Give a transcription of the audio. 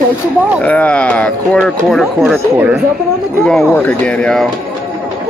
Ah, quarter, quarter, quarter, quarter. We're gonna work again, y'all.